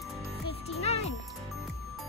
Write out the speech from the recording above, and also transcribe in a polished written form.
59.